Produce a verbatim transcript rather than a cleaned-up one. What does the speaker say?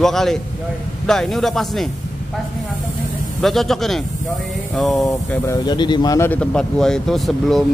Dua kali. Yoi. Udah, ini udah pas nih. Pas nih, mantap nih. Udah cocok ini. Yoi. Oke, bro. Jadi di mana di tempat gua itu sebelum